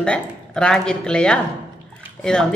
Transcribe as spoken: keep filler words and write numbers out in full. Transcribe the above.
இந்த ராகி இருக்கு இல்லையா, இதை வந்து.